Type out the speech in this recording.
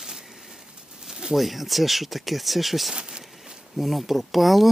Ой, а це що таке? Це щось воно пропало.